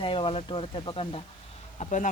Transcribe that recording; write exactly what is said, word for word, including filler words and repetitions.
ജൈവവളം ഇട്ട് കൊടുത്തപ്പോൾ കണ്ട. അപ്പോൾ.